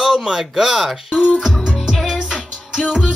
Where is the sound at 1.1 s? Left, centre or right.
Left.